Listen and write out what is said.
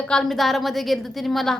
काल मी दारामध्ये गेले तर तिने मला.